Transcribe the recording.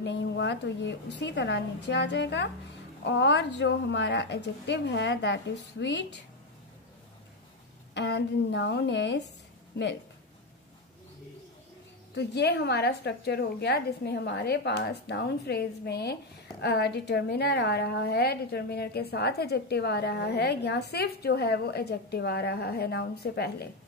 नहीं हुआ, तो ये उसी तरह नीचे आ जाएगा। और जो हमारा एडजेक्टिव है that is sweet and noun is milk। तो ये हमारा स्ट्रक्चर हो गया जिसमें हमारे पास नाउन फ्रेज में डिटर्मिनर आ रहा है, डिटर्मिनर के साथ एडजेक्टिव आ रहा है, या सिर्फ जो है वो एडजेक्टिव आ रहा है नाउन से पहले।